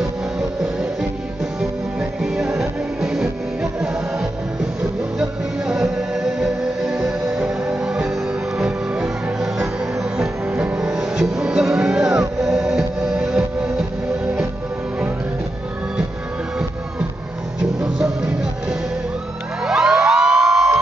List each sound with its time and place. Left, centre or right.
1.4 s music: centre
5.7 s music: centre
10.5 s music: centre
10.9 s music: centre
17.7 s music: centre